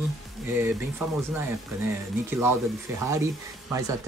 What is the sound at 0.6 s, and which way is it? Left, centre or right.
Speech, centre.